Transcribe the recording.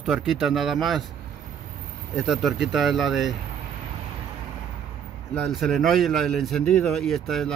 Tuerquitas nada más. Esta tuerquita es la del solenoide, la del encendido, y esta es la